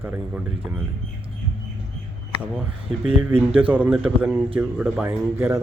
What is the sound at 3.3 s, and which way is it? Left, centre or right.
Speech, right.